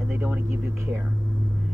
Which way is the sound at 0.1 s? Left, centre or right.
Right.